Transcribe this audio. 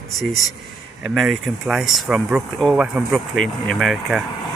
This is American place from Brooklyn, all the way from Brooklyn in America.